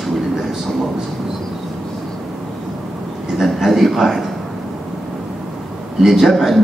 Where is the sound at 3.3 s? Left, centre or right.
Centre.